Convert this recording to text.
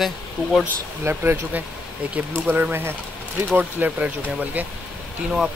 2 chords left रह चुके हैं, एक ये ब्लू कलर में है, 3 कॉर्ड्स लेफ्ट रह चुके हैं, बल्कि तीनों आप।